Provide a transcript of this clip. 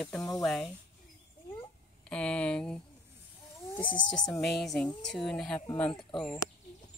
Give them away. And this is just amazing, 2.5 month old.